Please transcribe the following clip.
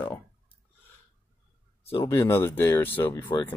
So it'll be another day or so before I can